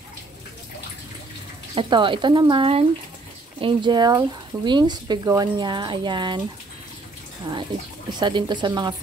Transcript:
Ito naman, Angel Wings Begonia. Ayan. Isa din to sa mga